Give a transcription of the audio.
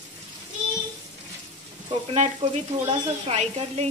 Coconut को भी थोड़ा सा फ्राई कर लेंगे।